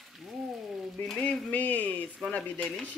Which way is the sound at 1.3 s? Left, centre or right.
Left.